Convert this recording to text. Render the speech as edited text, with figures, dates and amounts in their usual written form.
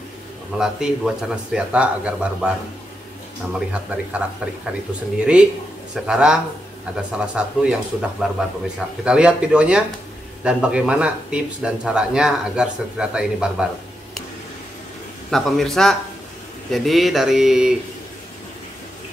Melatih dua channa striata agar barbar. Nah, melihat dari karakter ikan itu sendiri, sekarang ada salah satu yang sudah barbar pemirsa. Kita lihat videonya dan bagaimana tips dan caranya agar striata ini barbar. Nah pemirsa, jadi dari